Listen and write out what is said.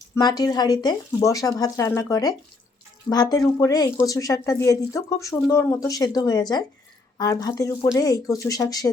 মাটির হাঁড়িতে বসা ভাত রান্না করে। ভাতের উপরে এই কচু শাকটা দিয়ে দিত, খুব সুন্দর মতো সেদ্ধ হয়ে যায়। আর ভাতের উপরে এই কচু শাক।